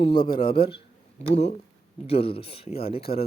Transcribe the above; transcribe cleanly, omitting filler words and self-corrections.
Bununla beraber bunu görürüz. Yani kara.